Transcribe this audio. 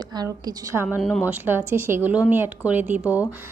আরও কিছু সামান্য মশলা আছে, সেগুলো আমি অ্যাড করে দিব।